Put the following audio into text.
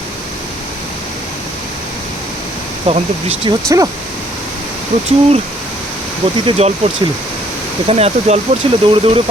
তখন তো বৃষ্টি হচ্ছিল, প্রচুর গতিতে জল পড়ছিল। এখানে এত জল পড়ছিল, দৌড়ে দৌড়ে।